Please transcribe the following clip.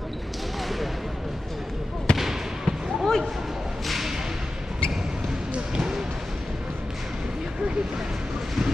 Uy!